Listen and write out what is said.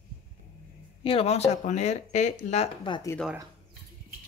Y lo vamos a poner en la batidora.